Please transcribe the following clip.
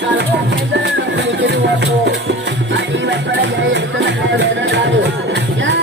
அடி.